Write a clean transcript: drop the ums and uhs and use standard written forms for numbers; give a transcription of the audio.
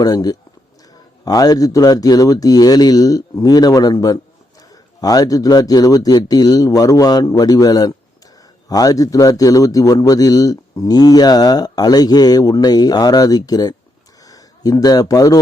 வணங்கு. 1977இல் மீனவ நண்பன், 1978இல் வருவான் வடிவேலன், 1979இல் நீயா அழகே உன்னை ஆராதிக்கிறேன். இந்த 11.